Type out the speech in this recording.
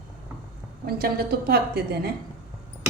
ಒಂದು ಚಮಚ ತುಪ್ಪ ಹಾಕ್ತಿದ್ದೇನೆ.